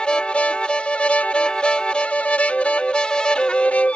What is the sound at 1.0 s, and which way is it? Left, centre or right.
Music, left.